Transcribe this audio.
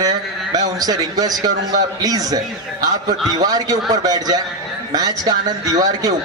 मैं उनसे रिक्वेस्ट करूंगा, प्लीज आप दीवार के ऊपर बैठ जाए। मैच का आनंद दीवार के ऊपर।